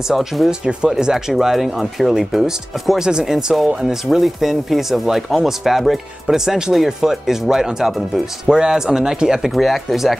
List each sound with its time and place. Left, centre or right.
0.1 s speech: centre
0.5 s speech: right
1.3 s speech: centre
9.5 s speech: centre